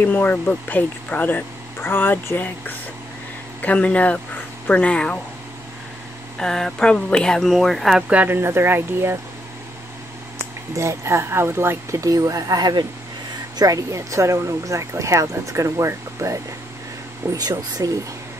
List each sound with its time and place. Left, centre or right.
0.0 s speech: left
6.3 s speech: centre
8.1 s speech: right
10.7 s speech: right
12.0 s speech: right
13.6 s speech: right
17.3 s speech: right